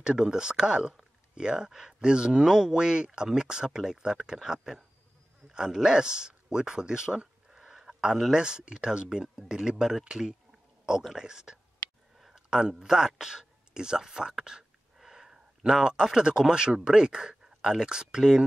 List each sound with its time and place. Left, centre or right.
0.0 s speech: centre